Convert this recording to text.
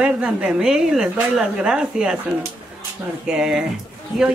Acuerdan de mí, les doy las gracias, porque yo.